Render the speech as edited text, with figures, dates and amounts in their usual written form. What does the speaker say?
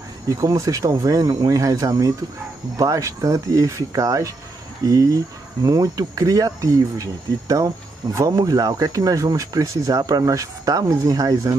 E como vocês estão vendo, um enraizamento bastante eficaz e muito criativo, gente. Então vamos lá, o que é que nós vamos precisar para nós estarmos enraizando?